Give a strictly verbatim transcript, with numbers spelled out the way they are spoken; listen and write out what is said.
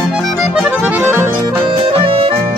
(no speech)